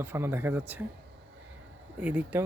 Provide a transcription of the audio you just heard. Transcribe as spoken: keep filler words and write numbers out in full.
ফানা দেখা যাচ্ছে। এই দিকটাও।